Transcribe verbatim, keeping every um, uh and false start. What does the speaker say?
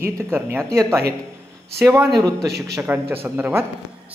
करण्यात येत आहेत. सेवानिवृत्त शिक्षकांच्या संदर्भात.